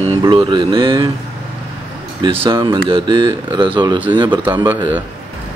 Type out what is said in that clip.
Blur ini bisa menjadi resolusinya bertambah ya.